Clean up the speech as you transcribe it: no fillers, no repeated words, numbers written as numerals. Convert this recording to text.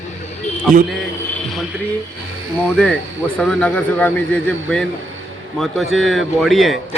आपले मंत्री महोदय व सर्व नगरसेवक, आम्ही जे जे मेन महत्त्वाचे बॉडी आहे.